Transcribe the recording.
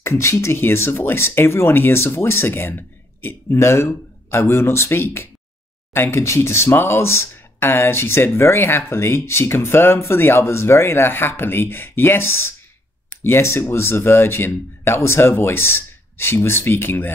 Conchita hears the voice. Everyone hears the voice again. No, I will not speak. And Conchita smiles, and she said very happily, she confirmed for the others very happily, yes, yes, it was the Virgin. That was her voice. She was speaking there.